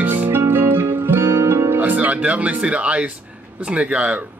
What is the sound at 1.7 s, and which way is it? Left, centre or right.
Speech, right.